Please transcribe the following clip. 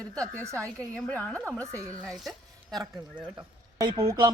എടുത്ത് അത്യാവശ്യം ആയി കഴിയുമ്പോഴാണ് നമ്മൾ സെയിലിനായിട്ട് ഇറക്കുന്നത് കേട്ടോ. ഈ പൂക്കളം.